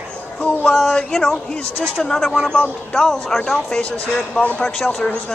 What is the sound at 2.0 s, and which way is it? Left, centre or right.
Speech, centre.